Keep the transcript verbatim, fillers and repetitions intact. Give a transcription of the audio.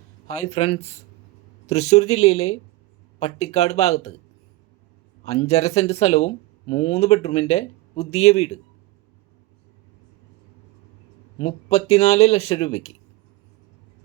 Hi friends, Thrissur ജില്ലയിലെ പട്ടിക്കാട് ഭാഗത്ത് അഞ്ചര സെൻറ്റ് സ്ഥലവും മൂന്ന് ബെഡ്റൂമിന്റെ പുതിയ വീട് മുപ്പത്തിനാല് ലക്ഷം രൂപയ്ക്ക്.